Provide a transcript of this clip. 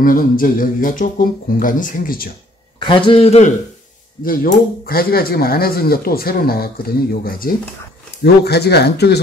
그러면은 이제 여기가 조금 공간이 생기죠. 가지를 이제 요 가지가 지금 안에서 이제 또 새로 나왔거든요. 요 가지. 요 가지가 안쪽에서.